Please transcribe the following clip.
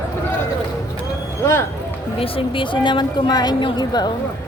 Busy-busy naman kumain yung iba oh.